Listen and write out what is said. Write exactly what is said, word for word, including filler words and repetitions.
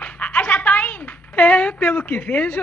Ah, já tô indo. É, pelo que vejo,